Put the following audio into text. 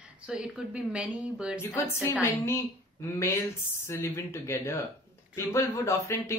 So it could be many birds. You could see many males living together. People would often think.